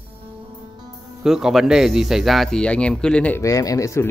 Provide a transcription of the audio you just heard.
Cứ có vấn đề gì xảy ra thì anh em cứ liên hệ với em, em sẽ xử lý.